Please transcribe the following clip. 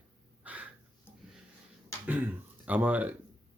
Ama.